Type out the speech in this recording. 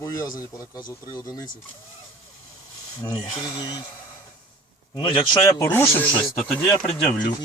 Зобов'язані по наказу 3 одиниці. Ні. Пред'явіть. Ну, якщо я порушив щось, то тоді я пред'явлю.